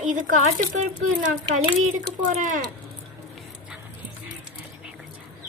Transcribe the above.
இது காட்டுப்பருப்பு, நான் கழுவி எடுக்க போறேன்.